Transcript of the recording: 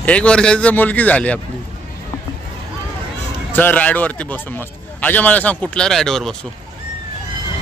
एक वर्षाची मुलगी झाली आपली. चल, राईडवरती बसू मस्त. अजय, मला सांग, कुठल्या राईडवर बसू?